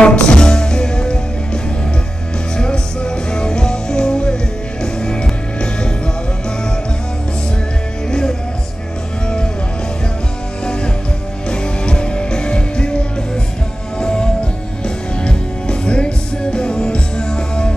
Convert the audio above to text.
Just let her walk away. I thought I might have to say you're asking the wrong guy. He wonders how, thinks he knows now.